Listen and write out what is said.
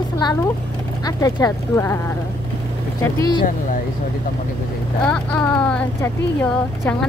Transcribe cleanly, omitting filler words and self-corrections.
Selalu ada jadwal. Jadi Hujan lah iso ditemoni Gus Iqdam. Jadi yo jangan.